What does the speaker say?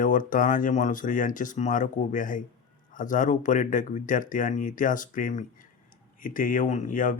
किल्ल्यावर तानाजी मालुसरे यांचे स्मारक उभे आहे. हजारो पर्यटक, विद्यार्थी आणि इतिहासप्रेमी येथे येऊन या.